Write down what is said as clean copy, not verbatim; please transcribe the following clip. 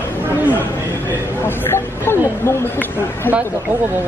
맛있어? 빨리 너무 먹고 싶어. 맛있어. 먹어, 먹어.